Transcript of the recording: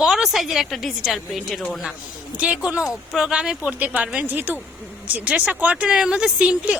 বড় সাইজের একটা ডিজিটাল প্রিন্টের ওড়না, যে কোনো প্রোগ্রামে পরতে পারবেন। যেহেতু ড্রেসটা কটনের মধ্যে সিম্পলি।